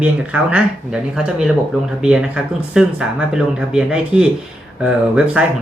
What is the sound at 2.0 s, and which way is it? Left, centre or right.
Speech, centre.